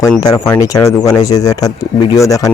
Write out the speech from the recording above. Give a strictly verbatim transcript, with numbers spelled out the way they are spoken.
তার ফার্নিচারের দোকান এসে যেটা ভিডিও দেখান।